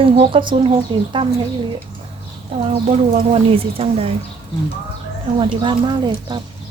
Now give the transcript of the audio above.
16 กับ 06 นี่ต่ำแท้อีหลี แต่ว่าบ่รู้ว่างวดนี้สิจั่งใด แต่งวดที่ผ่านมาเลขต่ำ